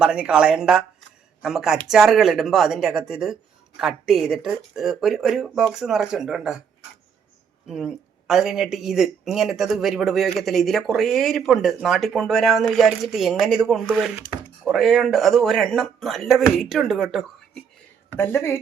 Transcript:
പറഞ്ഞ് കളയണ്ട. നമുക്ക് അച്ചാറുകൾ ഇടുമ്പോൾ അതിന്റെ അകത്ത് ഇത് കട്ട് ചെയ്തിട്ട് ഒരു ബോക്സ് നിറച്ചുണ്ട് കണ്ടോ. അത് കഴിഞ്ഞിട്ട് ഇത് ഇങ്ങനത്തത് ഇവരിവിടെ ഉപയോഗിക്കത്തില്ല. ഇതിലെ കുറേ ഇരിപ്പുണ്ട്. നാട്ടിൽ കൊണ്ടുവരാമെന്ന് വിചാരിച്ചിട്ട് എങ്ങനെ ഇത് കൊണ്ടുവരും? കുറേ ഉണ്ട്. അത് ഒരെണ്ണം നല്ല വെയിറ്റ് ഉണ്ട് കേട്ടോ, നല്ല വെയിറ്റ്.